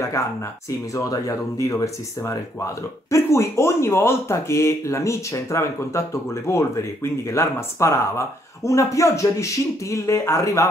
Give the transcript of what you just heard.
La canna. Sì, mi sono tagliato un dito per sistemare il quadro. Per cui ogni volta che la miccia entrava in contatto con le polveri, quindi che l'arma sparava, una pioggia di scintille arrivava.